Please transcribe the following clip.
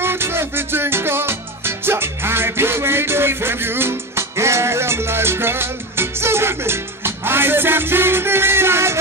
Love it, drink up. I be waiting for you. Yeah, I'm life, girl. Sing with me. I said,